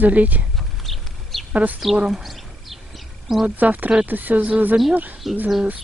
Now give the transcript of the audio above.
Залить раствором. Вот завтра это все замерзнет.